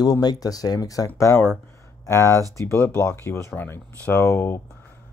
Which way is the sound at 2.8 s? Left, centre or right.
Left.